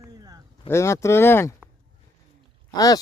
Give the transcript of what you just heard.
Ei na trelen.